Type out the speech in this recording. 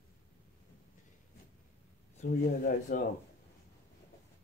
So yeah, guys.